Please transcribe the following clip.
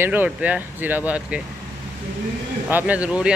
Main road पे है वज़ीराबाद के, आपने ज़रूर।